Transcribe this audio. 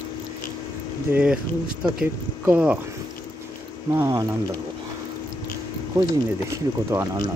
で、そうした結果、まあなんだろう、個人でできることは何な